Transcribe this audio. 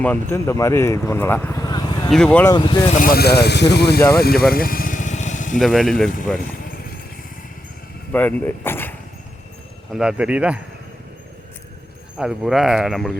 வந்துட்டு இந்த மாதிரி இது பண்ணலாம். இது போல் வந்துட்டு நம்ம அந்த சிறுகுறிஞ்சாவை இங்கே பாருங்கள், இந்த வேலியில் இருக்குது பாருங்கள். இப்போ இந்த அந்த தெரியுதா, அது பூரா நம்மளுக்கு.